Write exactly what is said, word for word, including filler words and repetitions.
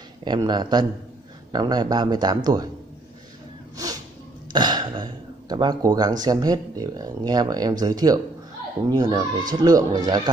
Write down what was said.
Em là Tân, năm nay ba mươi tám tuổi. Đấy, các bác cố gắng xem hết để nghe bọn em giới thiệu cũng như là về chất lượng và giá cả.